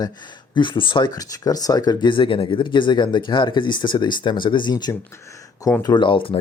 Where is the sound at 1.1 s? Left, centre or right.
Left.